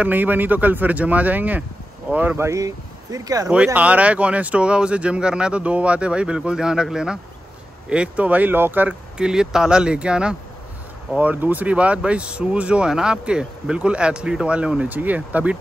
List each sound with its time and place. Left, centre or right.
0.0 s speech: centre